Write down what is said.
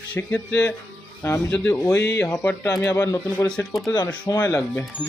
সেক্ষেত্রে আমি যদি ওই হপারটা আমি আবার নতুন করে সেট করতে যাই অনেক সময় লাগবে।